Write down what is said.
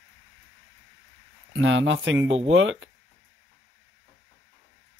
Now nothing will work.